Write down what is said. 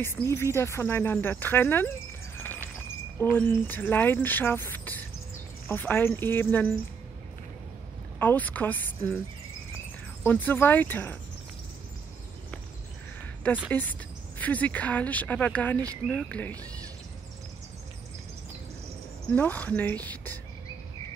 Nie wieder voneinander trennen und Leidenschaft auf allen Ebenen auskosten und so weiter. Das ist physikalisch aber gar nicht möglich. Noch nicht.